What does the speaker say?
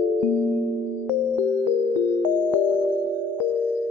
(no speech)